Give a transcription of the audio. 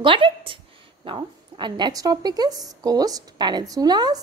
Got it? Now, our next topic is coast, peninsulas.